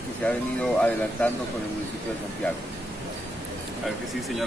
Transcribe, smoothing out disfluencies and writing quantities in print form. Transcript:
Que se ha venido adelantando con el municipio de Santiago. Claro que sí, señor.